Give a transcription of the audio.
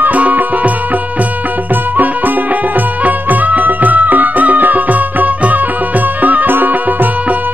(no speech)